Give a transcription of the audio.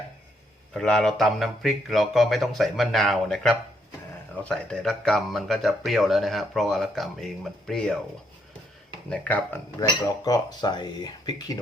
เวลาเราตำน้ำพริกเราก็ไม่ต้องใส่มะนาวนะครับ เราใส่แต่ระกำมันก็จะเปรี้ยวแล้วนะฮะเพราะว่าระกำเองมันเปรี้ยว นะครับอันแรกเราก็ใส่พริกขี้หนู